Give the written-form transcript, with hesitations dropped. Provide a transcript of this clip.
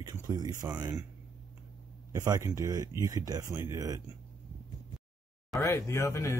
Completely fine. If I can do it, you could definitely do it. All right, the oven